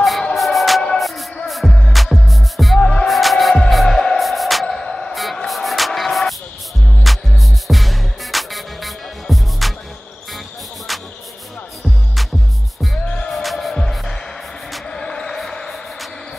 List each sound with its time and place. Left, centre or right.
0.4 s music: centre
2.8 s music: left
3.1 s music: centre
4.7 s music: centre
5.1 s a sound: centre
5.5 s music: centre
10.9 s music: centre
13.0 s music: left
13.3 s music: centre
14.9 s basketball bounce: centre